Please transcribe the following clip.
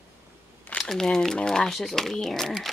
And then my lashes over here.